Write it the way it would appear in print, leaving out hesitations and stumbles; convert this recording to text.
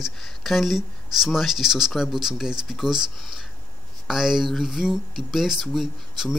Kindly smash the subscribe button, guys, because I review the best way to make.